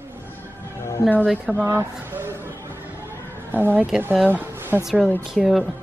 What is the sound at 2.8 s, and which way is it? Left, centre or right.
Music, right.